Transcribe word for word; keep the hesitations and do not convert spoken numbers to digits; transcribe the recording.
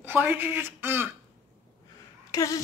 Why did you just mm? Because it's